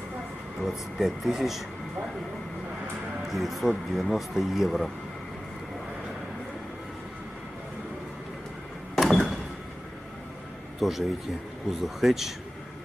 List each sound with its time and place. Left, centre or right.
0.6 s speech: centre
3.3 s speech: centre
8.9 s a sound: centre
10.8 s a man's voice: centre